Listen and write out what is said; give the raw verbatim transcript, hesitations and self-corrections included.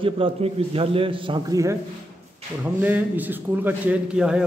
प्राथमिक विद्यालय सांकरी है और हमने इस स्कूल का चयन किया है।